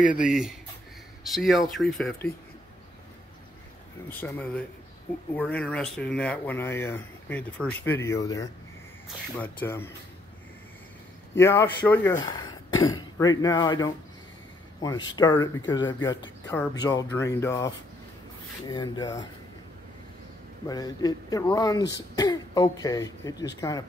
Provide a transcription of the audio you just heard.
The CL350. Some of the were interested in that when I made the first video there. But yeah, I'll show you right now. I don't want to start it because I've got the carbs all drained off, and but it runs okay. It just kind of